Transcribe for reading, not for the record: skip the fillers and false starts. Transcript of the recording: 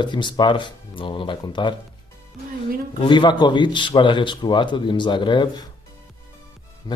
Tim Sparv, não vai contar. Ai, a mim não me Livakovic, guarda-redes croata, Dinamo Zagreb.